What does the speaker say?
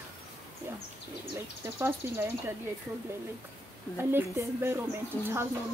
Yeah, like the first thing I entered here, I told you I like the environment. It has no